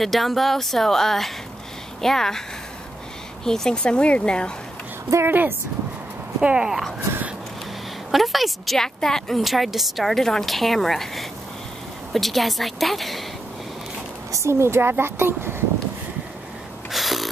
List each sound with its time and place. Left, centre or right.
0.0 s a woman's voice: centre
3.4 s speech: centre
5.2 s speech: right
6.4 s speech: centre
8.1 s a woman's voice: centre
9.4 s a woman's voice: centre
14.3 s speech: right
16.9 s a sound: centre